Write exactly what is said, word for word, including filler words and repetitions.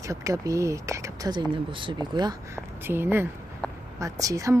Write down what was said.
겹겹이 겹쳐져 있는 모습이고요. 뒤에는 마치 삼